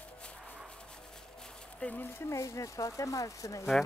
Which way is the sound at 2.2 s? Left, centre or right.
Left.